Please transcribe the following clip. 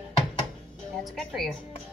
And it's good for you.